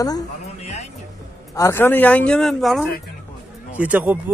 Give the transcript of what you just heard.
Baloni yangi. Arqani yangimi balon? Kecha qo'yib.